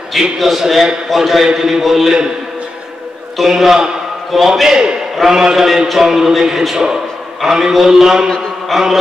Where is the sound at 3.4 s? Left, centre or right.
Centre.